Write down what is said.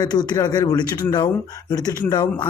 ഒത്തിരി ആൾക്കാർ വിളിച്ചിട്ടുണ്ടാവും, എടുത്തിട്ടുണ്ടാവും.